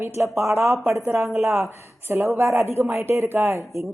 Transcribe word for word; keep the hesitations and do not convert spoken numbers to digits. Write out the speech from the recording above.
வீட்டில் பாடா படுத்துகிறாங்களா, செலவு வேறு அதிகமாயிட்டே இருக்கா, எங்கே.